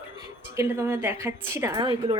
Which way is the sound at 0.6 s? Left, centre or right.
Centre.